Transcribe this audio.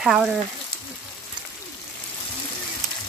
Powder.